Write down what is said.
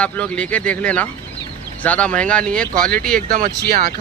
आप लोग लेके देख लेना, ज़्यादा महंगा नहीं है, क्वालिटी एकदम अच्छी है। आँख।